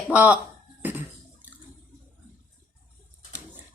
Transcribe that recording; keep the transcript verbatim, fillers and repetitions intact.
Po.